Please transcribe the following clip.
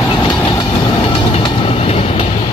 (no speech)